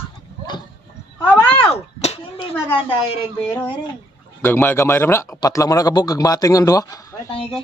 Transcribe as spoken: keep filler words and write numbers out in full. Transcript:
Oh, wow! Hindi maganda iring biro iring. Gagmay-gamay ra man na. Patlang man na kabuk gagmating ang duha. Wala tangige.